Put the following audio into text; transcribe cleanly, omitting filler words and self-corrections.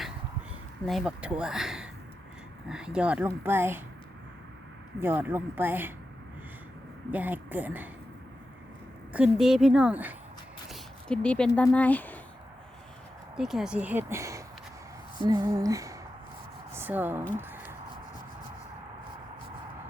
ในบักถั่ว หยอดลงไป หยอดลงไป อย่าให้เกิน ขึ้นดีพี่น้อง ขึ้นดีเป็นตาหน่าย ที่แค่สิเฮ็ด หนึ่ง สอง